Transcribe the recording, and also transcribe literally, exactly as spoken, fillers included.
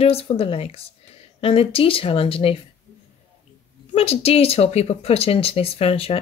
For the legs and the detail underneath. The amount of detail people put into this furniture.